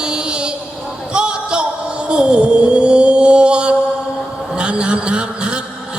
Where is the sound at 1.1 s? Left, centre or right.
Centre.